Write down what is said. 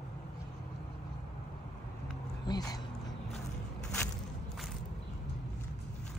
Miren.